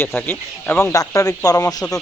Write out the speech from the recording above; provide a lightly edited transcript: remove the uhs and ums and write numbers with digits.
থাকি এবং ডাক্তারিক পরামর্শ তো।